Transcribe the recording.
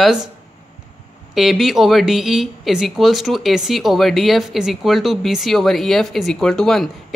Thus AB over DE is equals to AC over DF is equal to BC over EF is equal to 1.